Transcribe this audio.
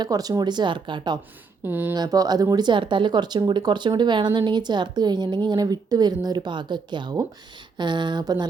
കുറച്ചും കൂടി ചേർക്കാം കേട്ടോ. അപ്പോൾ അതും കൂടി ചേർത്താൽ കുറച്ചും കൂടി വേണമെന്നുണ്ടെങ്കിൽ ചേർത്ത് കഴിഞ്ഞിട്ടുണ്ടെങ്കിൽ ഇങ്ങനെ വിട്ട് വരുന്ന ഒരു പാകമൊക്കെ ആവും. അപ്പോൾ നല്ല.